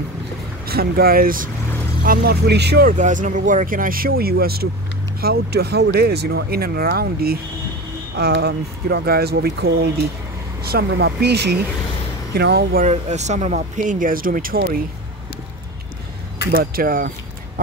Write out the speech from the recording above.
And guys, I'm not really sure, guys, number what can I show you as to how it is, you know, in and around the you know, guys, what we call the Sambhrama PG, you know, where Sambhrama paying as dormitory. But